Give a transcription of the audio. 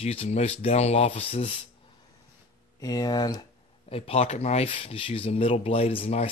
Used in most dental offices. And a pocket knife. Just use the middle blade as a nice